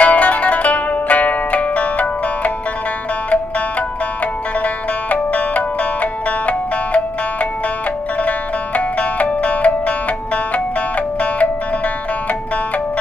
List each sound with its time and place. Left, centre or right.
0.0 s zither: left
5.1 s music: left
8.2 s music: left